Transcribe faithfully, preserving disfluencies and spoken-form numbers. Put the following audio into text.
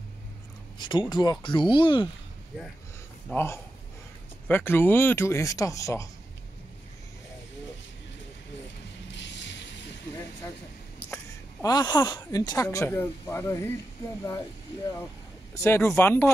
Stod du og gloede? Ja. Nå, hvad gloede du efter så? Ja, det var fordi, at øh, jeg skulle have en taxa. Aha, en taxa. Så måtte jeg vandre helt den vej derop. Sagde du vandre?